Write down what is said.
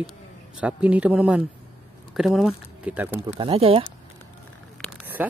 Sapi nih teman-teman. Oke teman-teman, kita kumpulkan aja ya.